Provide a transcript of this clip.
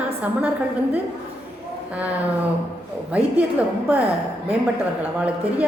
சமணர்கள் வந்து வைத்தியத்தில் ரொம்ப மேம்பட்டவர்கள். அவளுக்கு.